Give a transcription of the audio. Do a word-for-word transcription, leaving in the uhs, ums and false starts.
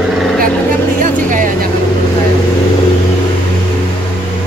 Nggak kurang lihat sih kayaknya kalau menurut saya.